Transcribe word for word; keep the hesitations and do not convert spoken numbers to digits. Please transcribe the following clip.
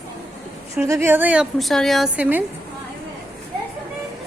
Şurada bir ada yapmışlar Yasemin.